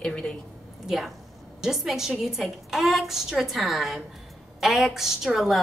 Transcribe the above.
Every day. Yeah. Just make sure you take extra time, extra love.